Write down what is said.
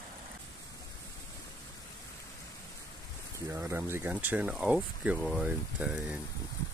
Ja, da haben sie ganz schön aufgeräumt da hinten.